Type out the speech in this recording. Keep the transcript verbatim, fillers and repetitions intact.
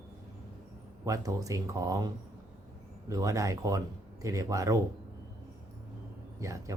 วัตถุสิ่งของ หรือว่าได้คนที่เรียกว่ารูป อยากจะ